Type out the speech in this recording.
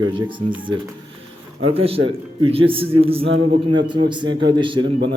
Göreceksinizdir. Arkadaşlar, ücretsiz yıldızname bakımı yaptırmak isteyen kardeşlerim bana